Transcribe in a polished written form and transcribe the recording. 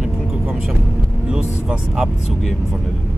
Den Punkt gekommen, ich habe Lust, was abzugeben von der